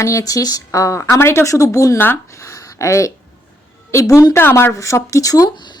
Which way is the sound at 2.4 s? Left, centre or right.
Left.